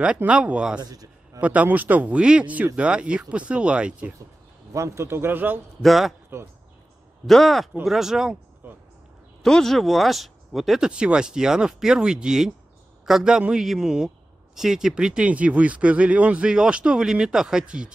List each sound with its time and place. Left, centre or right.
0.0 s a man's voice: centre
0.7 s a sound: right
1.4 s a man's voice: centre
4.7 s speech: right
5.8 s speech: centre
7.2 s speech: centre
9.4 s speech: centre
10.9 s a man's voice: centre